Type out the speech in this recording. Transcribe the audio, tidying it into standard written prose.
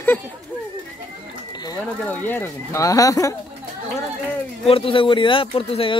Lo bueno que lo vieron. Ajá. Por tu seguridad, por tu seguridad.